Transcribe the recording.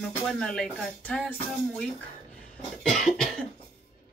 Nimekuwa na like a tiresome week.